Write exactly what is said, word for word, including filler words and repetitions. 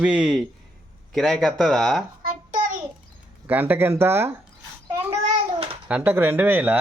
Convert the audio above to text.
ఇవి కిరాయికి వస్తుందా? వస్తుంది. గంటకెంత? రెండు వేలు. గంటకు రెండు వేలా?